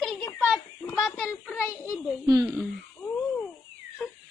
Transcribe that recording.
Battle fry idi. Oo.